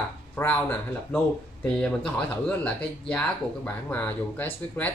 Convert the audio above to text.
Brown nè hay là Blue. Thì mình có hỏi thử là cái giá của các bạn mà dùng cái switch red.